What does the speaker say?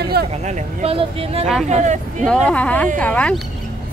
Cuando tiene algo que decir. No, ajá, cabal.